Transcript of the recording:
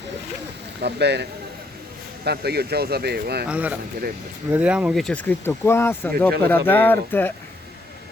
Va bene. Tanto io già lo sapevo, Allora, vediamo che c'è scritto qua, sta opera d'arte.